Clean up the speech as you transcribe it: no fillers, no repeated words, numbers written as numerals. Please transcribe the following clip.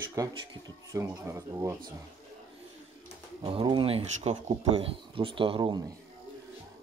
Шкафчики, тут все можно разбываться. Огромный шкаф-купе, просто огромный.